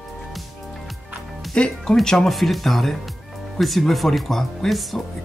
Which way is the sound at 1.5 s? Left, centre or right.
Centre.